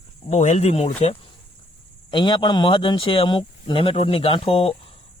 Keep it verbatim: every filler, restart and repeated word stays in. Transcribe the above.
બહુ હેલ્ધી મૂળ છે. અહીંયા પણ મહદઅંશે અમુક નેમેટોડની ગાંઠો.